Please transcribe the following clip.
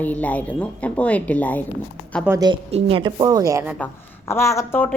അറിയില്ലായിരുന്നു, ഞാൻ പോയിട്ടില്ലായിരുന്നു. അപ്പോൾ അത് ഇങ്ങോട്ട് പോവുകയാണ് കേട്ടോ. അപ്പോൾ അകത്തോട്ട്.